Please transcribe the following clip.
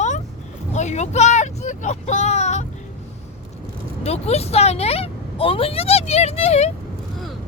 Ay yok artık ama. 9 tane 10. da girdi.